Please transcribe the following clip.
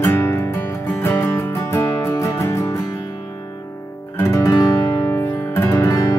(no speech)